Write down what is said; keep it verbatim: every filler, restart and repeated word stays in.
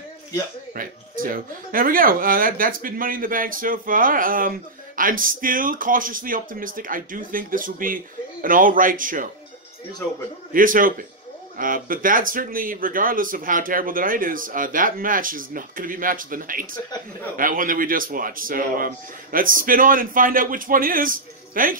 Yep. Right. So there we go. Uh, that, that's been Money in the Bank so far. Um, I'm still cautiously optimistic. I do think this will be an all right show. Here's hoping. Here's hoping. Uh, but that certainly, regardless of how terrible the night is, uh, that match is not gonna be match of the night. No. That one that we just watched. So No. um, let's spin on and find out which one is. Thank